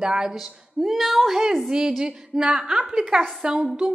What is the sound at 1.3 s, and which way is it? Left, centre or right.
A woman's voice, centre.